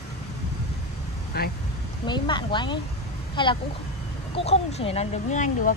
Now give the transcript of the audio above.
Ai? Mấy bạn của anh ấy. Hay là cũng không thể nào được như anh được.